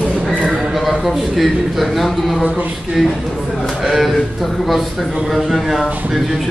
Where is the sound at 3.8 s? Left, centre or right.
Centre.